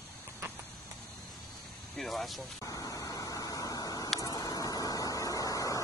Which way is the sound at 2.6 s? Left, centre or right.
Left.